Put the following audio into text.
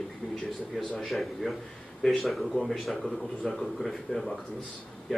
Gün içerisinde piyasa aşağı gidiyor. 5 dakikalık, 15 dakikalık, 30 dakikalık grafiklere baktınız.